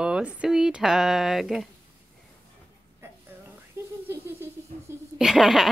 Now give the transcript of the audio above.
Sweet hug.